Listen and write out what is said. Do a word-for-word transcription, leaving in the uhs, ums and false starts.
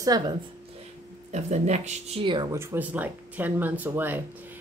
seventh of the next year, which was like ten months away.